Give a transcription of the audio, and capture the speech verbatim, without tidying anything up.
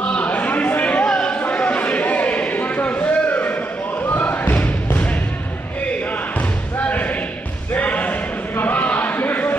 Eight, seven, six, five.